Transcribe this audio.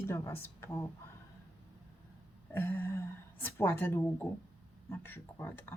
Do Was po spłatę długu na przykład.